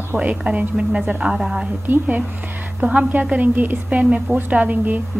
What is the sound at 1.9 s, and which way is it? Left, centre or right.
A woman's voice, right.